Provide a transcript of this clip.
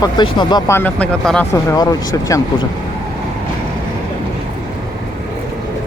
Фактично до пам'ятника Тарасу Григоровичу Шевченку вже.